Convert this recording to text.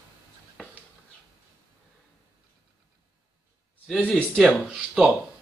В связи с тем, что